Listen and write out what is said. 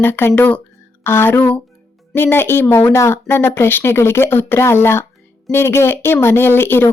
ಕಂಡು, ಆರು, ನಿನ್ನ ಈ ಮೌನ ನನ್ನ ಪ್ರಶ್ನೆಗಳಿಗೆ ಉತ್ತರ ಅಲ್ಲ. ನಿನಗೆ ಈ ಮನೆಯಲ್ಲಿ ಇರೋ.